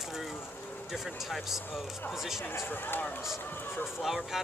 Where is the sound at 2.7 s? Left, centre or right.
Left.